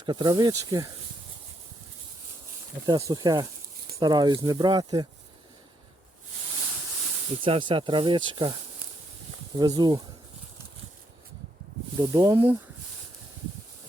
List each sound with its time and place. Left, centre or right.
0.0 s speech: centre
2.8 s speech: centre
7.4 s speech: right
9.6 s speech: centre
11.9 s speech: centre